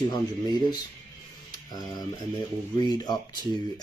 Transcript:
200 meters, and it will read up to